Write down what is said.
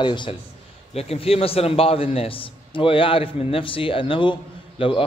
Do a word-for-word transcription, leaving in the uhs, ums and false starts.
عليه وسلم. لكن في مثلا بعض الناس هو يعرف من نفسه أنه لو.